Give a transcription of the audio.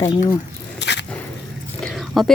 Nyo. O,